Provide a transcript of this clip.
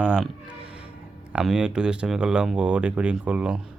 আমিও একটু দুষ্টামি করলাম, বউ রেকর্ডিং করলো।